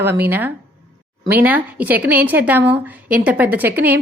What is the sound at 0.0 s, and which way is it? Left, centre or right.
A woman's voice, centre.